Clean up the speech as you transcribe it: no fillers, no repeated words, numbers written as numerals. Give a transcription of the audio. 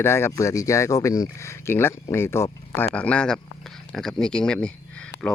ได้ครับเผื่อที่จะให้ก็เป็นกิ่งลักในตัวปลายปากหน้าครับ นะครับนี่กิ่งเม็บนี่